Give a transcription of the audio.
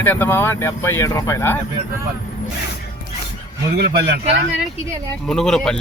ఎంత మామ? 77 రూపాయల? 77 రూపాయలు. మునుగులపల్లి అంట. మునుగులపల్లి.